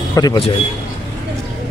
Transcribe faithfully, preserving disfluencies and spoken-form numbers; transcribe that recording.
कति बज्यो अहिले?